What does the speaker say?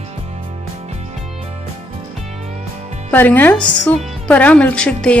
பாருங்க, சூப்பராக milk shake.